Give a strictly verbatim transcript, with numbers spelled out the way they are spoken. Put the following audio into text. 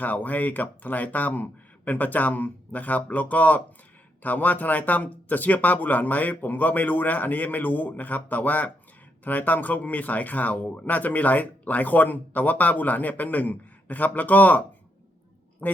ข่าวให้กับทนายตั้มเป็นประจำนะครับ แล้วก็ ถามว่าทนายตั้มจะเชื่อป้าบุหลันไหมผมก็ไม่รู้นะ อันนี้ไม่รู้นะครับ แต่ว่า ทนายตั้มเขามีสายข่าว น่าจะมีหลายหลายคน แต่ว่าป้าบุหลันเนี่ยเป็นหนึ่งนะครับ แล้วก็ ใน